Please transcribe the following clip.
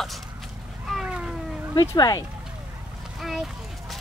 Which way?